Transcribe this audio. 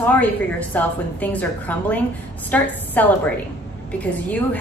Sorry for yourself when things are crumbling. Start celebrating because you